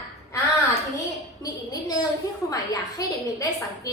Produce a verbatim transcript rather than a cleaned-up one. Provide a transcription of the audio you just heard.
อ่าทีนี้มีอีกนิดนึงที่ครูใหม่อยากให้เด็กๆได้สังเก